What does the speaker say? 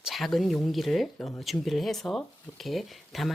작은 용기를 준비를 해서 이렇게 담아.